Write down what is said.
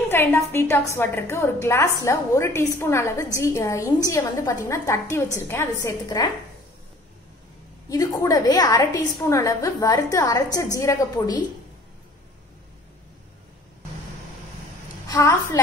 Kind of detox வாட்டருக்கு ஒரு கிளாஸ்ல 1 teaspoon அளவு இஞ்சியை வந்து பாத்தீங்கன்னா தட்டி வச்சிருக்கேன், அதை சேர்த்துக்கிறேன். இது கூடவே அரை டீஸ்பூன் அளவு வறுத்து அரைச்ச ஜீரக பொடி, ஹாஃப்.